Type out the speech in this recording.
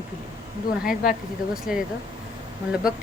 पिल्ले दोन आहेत, बाकी तिथं बसलेले. तर म्हणलं बघ.